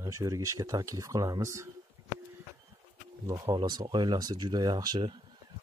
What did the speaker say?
Shu yerga ishga taklif qilamiz. Xudo xohlasa, oilasi juda yaxshi.